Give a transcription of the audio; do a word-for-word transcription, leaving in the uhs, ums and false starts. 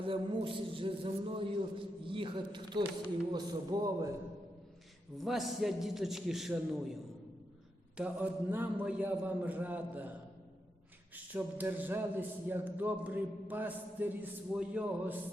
Але мусить же зо мною їхати хтось і особове. Вас я, діточки, шаную, та одна моя вам рада, щоб держались, як добрі пастирі свого.